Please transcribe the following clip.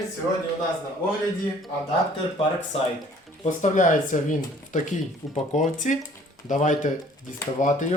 Сьогодні у нас на огляді адаптер Parkside. Поставляється він в такій упаковці. Давайте діставати його.